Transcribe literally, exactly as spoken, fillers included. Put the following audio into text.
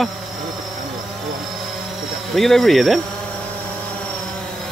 Bring it over here then.